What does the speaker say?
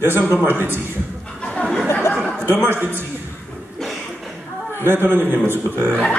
Já jsem v Domažlicích. V Domažlicích. Ne, to není v Německu, to je...